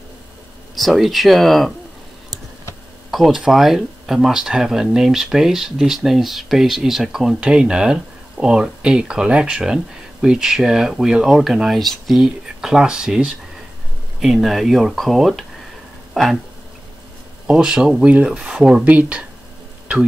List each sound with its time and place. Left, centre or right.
0.7 s speech: centre
3.1 s speech: centre
17.5 s speech: centre